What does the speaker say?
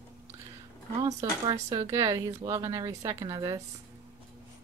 Well, so far so good. He's loving every second of this.